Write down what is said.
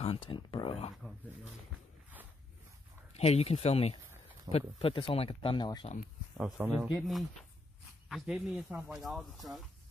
Content, bro. Here, you can film me. Put this on like a thumbnail or something. Oh, thumbnail? Just get me in front of like all the trucks.